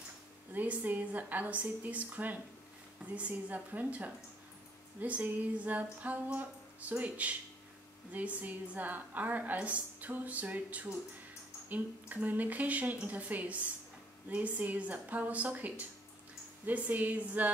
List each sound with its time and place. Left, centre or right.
0.5 s a woman's voice: right